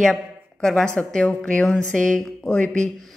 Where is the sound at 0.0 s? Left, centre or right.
Centre.